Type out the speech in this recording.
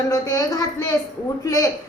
दंडोते घातले, उठले.